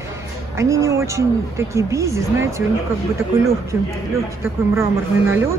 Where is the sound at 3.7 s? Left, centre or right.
Centre.